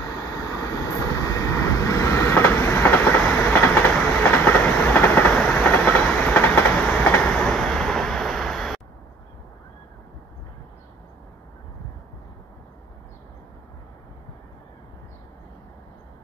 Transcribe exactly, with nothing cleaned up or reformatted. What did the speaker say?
(no speech)